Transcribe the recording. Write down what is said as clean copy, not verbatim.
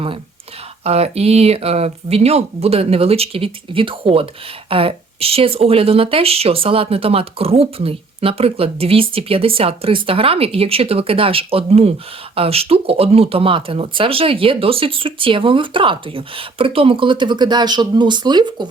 І від нього буде невеличкий відход. Ще з огляду на те, що салатний томат крупний, наприклад, 250-300 грамів, і якщо ти викидаєш одну штуку, одну томатину, це вже є досить суттєвою втратою. При тому, коли ти викидаєш одну сливку,